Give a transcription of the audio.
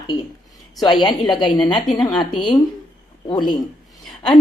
So ayan, ilagay na natin ang ating uling.